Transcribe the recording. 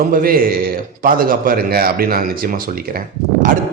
ரொம்பவே பாதுகாப்பாக இருங்க அப்படின்னு நான் நிச்சயமாக சொல்லிக்கிறேன். அடுத்து.